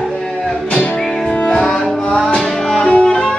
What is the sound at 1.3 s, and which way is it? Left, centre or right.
Music, left.